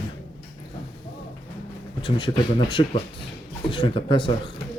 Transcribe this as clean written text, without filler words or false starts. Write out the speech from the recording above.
Uczymy się tego na przykład ze święta Pesach.